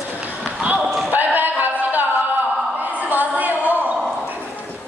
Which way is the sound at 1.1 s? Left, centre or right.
Right.